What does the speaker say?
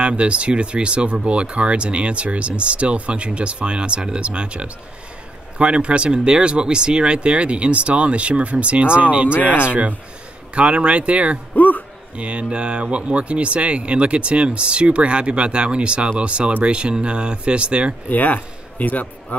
Have those 2 to 3 silver bullet cards and answers and still function just fine outside of those matchups. Quite impressive. And there's what we see right there, the install and the shimmer from Sansan into Astro. Caught him right there. Woo. And what more can you say? And look at Tim, super happy about that when you saw a little celebration fist there. Yeah, he's up.